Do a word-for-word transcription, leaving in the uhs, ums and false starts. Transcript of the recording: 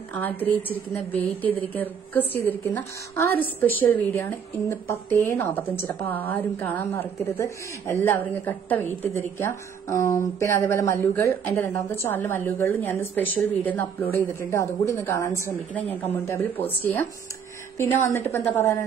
ആഗ്രഹിച്ചിരിക്കുന്ന, wait ചെയ്തിരിക്കുന്ന, request ചെയ്തിരിക്കുന്ന ആ ഒരു സ്പെഷ്യൽ വീഡിയോ ആണ് ഇന്ന് പത്തേ നാൽപ്പത്തഞ്ചിന്. അപ്പൊ ആരും കാണാൻ മറക്കരുത്, എല്ലാവരും ഇങ്ങനെ കട്ട വെയിറ്റ് ചെയ്തിരിക്കുക. ഉം, പിന്നെ അതേപോലെ മല്ലുകൾ, എന്റെ രണ്ടാമത്തെ ചാനൽ മല്ലുകളിൽ ഞാൻ സ്പെഷ്യൽ വീഡിയോ ഒന്ന് അപ്ലോഡ് ചെയ്തിട്ടുണ്ട്, അതുകൂടി ഒന്ന് കാണാൻ ശ്രമിക്കണം. ഞാൻ കമ്മ്യൂണിറ്റി ടാബിൽ പോസ്റ്റ് ചെയ്യാം. പിന്നെ വന്നിട്ട് ഇപ്പൊ എന്താ പറയാ.